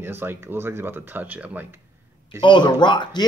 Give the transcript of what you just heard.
It's like, it looks like he's about to touch it. I'm like, oh, the rock.